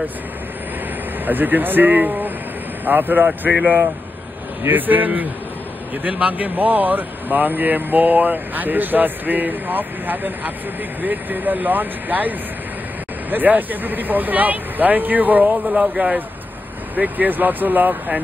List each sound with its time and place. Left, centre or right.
1.2 s speech: right
15.6 s speech: right